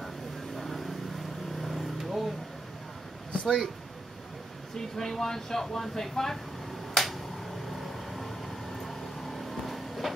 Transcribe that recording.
Rolling. Slate. Scene 21, shot 1, take 5.